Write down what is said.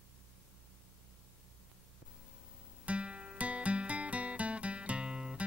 (no speech)